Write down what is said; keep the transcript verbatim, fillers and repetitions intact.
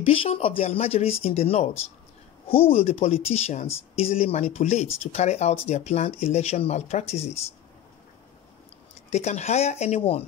Prohibition of the Almajiris in the North, who will the politicians easily manipulate to carry out their planned election malpractices? They can hire anyone.